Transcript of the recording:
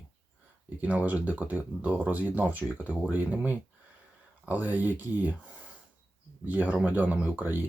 Які належать до роз'єднавчої категорії, не ми, але які є громадянами України.